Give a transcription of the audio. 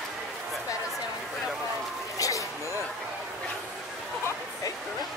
Spero sia ancora poco.